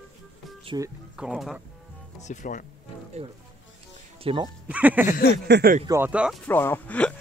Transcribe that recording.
Tu es Corentin, c'est Florian. Et voilà. Clément, Corentin, Florian.